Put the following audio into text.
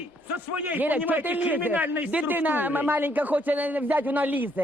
Со своей, понимаете, Геля, чого ти лізеш? криминальной Дитина структурой. Маленька хоче взяти, вона лізе.